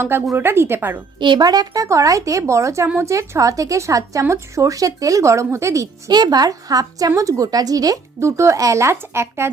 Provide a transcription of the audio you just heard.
লঙ্কা গুঁড়োটা দিতে পারো। এবার একটা কড়াইতে বড় চামচের 6 থেকে 7 চামচ সর্ষের তেল গরম হতে দিচ্ছি। এবার হাফ চামচ গোটা জিরে, দুটো এলাচ, একটা